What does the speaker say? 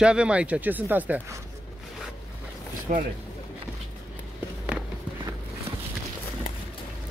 Ce avem aici? Ce sunt astea? Pistoale.